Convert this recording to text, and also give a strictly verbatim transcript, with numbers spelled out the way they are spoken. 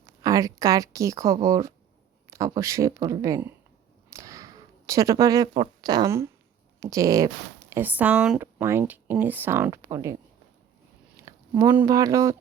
আর কার কী খবর অবশ্যই বলবেন। ছোটোবেলায় পড়তাম যে a sound mind in a sound body. মন ভালো।